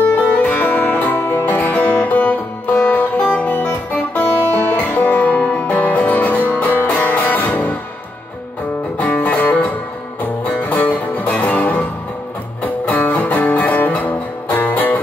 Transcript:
(no speech)